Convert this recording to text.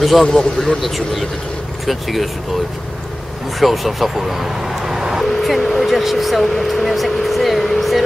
მე ძალიან კმაყოფილი ვარ ნაციონალებით. ჩვენც იგივეს ვიტოვებთ. მუშაობს სამსახური. ჩვენ ოჯახში ვსაუბრობთ ხოლმე ამ საკითხზე, ისე.